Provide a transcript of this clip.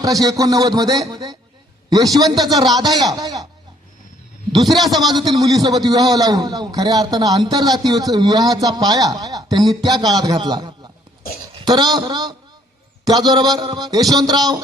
1889 मध्ये यशवंताचा राधा या दुसऱ्या समाजातील मुलीसोबत विवाह लावून खऱ्या अर्थानं आंतरजातीय विवाहाचा पाया त्यांनी त्या काळात घातला. तर त्याचबरोबर यशवंतराव.